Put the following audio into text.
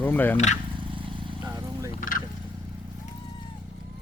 రూమ్లో అన్న. రూమ్లో.